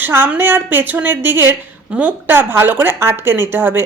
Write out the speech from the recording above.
সামনে আর পেছনের দিকের মুখটা ভালো করে আটকে নিতে হবে।